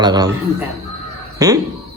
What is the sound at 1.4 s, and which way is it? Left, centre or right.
Speech, centre.